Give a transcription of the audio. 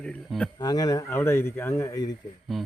അങ്ങനെ അവിടെ ഇരിക്കുക, അങ്ങ് ഇരിക്കുക.